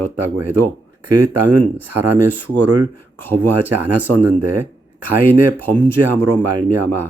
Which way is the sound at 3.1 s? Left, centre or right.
Centre.